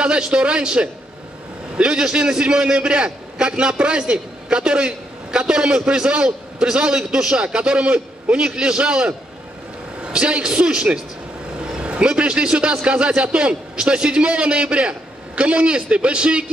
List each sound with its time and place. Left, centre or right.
0.0 s a man's voice: right